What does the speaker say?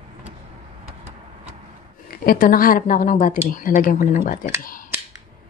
Ito, nakahanap na ako ng battery. Lalagyan ko na ng battery.